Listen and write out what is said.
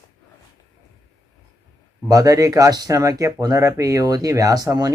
ಬದರಿಕಾಶ್ರಮಕ್ಕೆ ಪುನರಪಿ ಯೋಧಿ Vyasamuni.